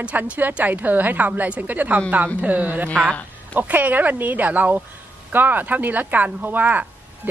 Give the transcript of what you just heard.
ฉันเชื่อใจเธอให้ทำอะไรฉันก็จะทำตามเธอนะคะ โอเค งั้นวันนี้เดี๋ยวเราก็เท่านี้ละกัน เพราะว่า